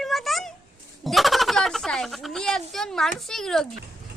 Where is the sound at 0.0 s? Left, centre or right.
Centre.